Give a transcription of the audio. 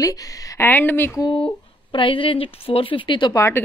And మీకు price range 450తో పాటుగా.